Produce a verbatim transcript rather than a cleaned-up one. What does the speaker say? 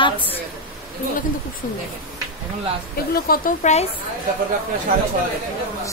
এগুলো কিন্তু খুব সুন্দর। এগুলো কত প্রাইস? এটা পড়বে আপনার সাড়ে ছয় হাজার।